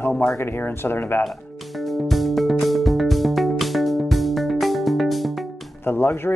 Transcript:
Home market here in Southern Nevada. The luxury